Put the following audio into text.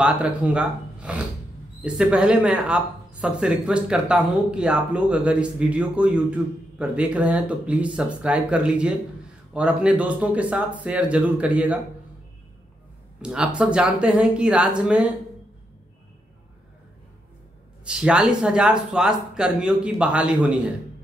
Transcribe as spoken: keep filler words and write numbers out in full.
बात रखूंगा। इससे पहले मैं आप सबसे रिक्वेस्ट करता हूं कि आप लोग अगर इस वीडियो को यूट्यूब पर देख रहे हैं तो प्लीज़ सब्सक्राइब कर लीजिए और अपने दोस्तों के साथ शेयर जरूर करिएगा। आप सब जानते हैं कि राज्य में छियालीस हजार स्वास्थ्य कर्मियों की बहाली होनी है।